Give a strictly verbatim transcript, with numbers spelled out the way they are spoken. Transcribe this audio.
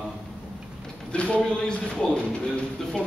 The formula is the following. Uh, the formula.